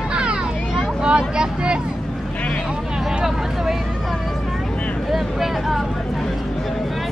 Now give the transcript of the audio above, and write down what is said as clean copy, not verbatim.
Oh, get this. Put the Raiders on this side, and then put.